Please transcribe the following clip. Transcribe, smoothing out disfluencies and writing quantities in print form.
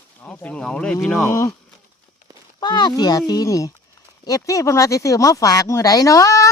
เอาเป็นเงาเลยพี่น้อง ป้าเสียสีนี่ เอฟซีเพิ่นว่าสิซื้อมาฝากมื้อใดเนาะ